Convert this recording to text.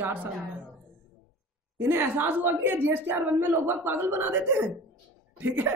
4 साल बाद इन्हें एहसास हुआ कि ये GSTR 1 में लोग पागल बना देते हैं, ठीक है।